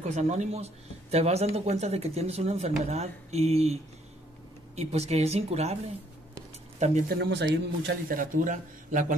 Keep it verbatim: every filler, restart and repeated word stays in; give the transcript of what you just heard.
Anónimos, te vas dando cuenta de que tienes una enfermedad y, y pues que es incurable. También tenemos ahí mucha literatura, la cual